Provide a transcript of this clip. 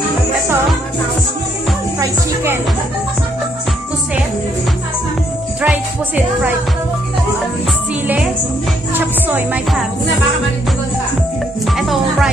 Ito, fried chicken. Pusit. Dried pusit fried. Sili. Chop soy, my pap. Ito, rice.